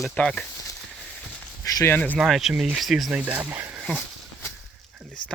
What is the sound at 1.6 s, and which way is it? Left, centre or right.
Speech, left.